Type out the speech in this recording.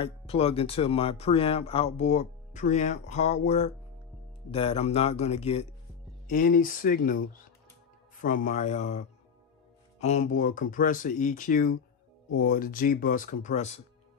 Plugged into my preamp, outboard preamp hardware, that I'm not going to get any signals from my onboard compressor EQ or the GBus compressor.